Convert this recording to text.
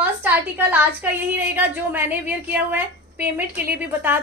First article आज का यही रहेगा जो मैंने वियर किया हुआ है। पेमेंट के लिए भी बता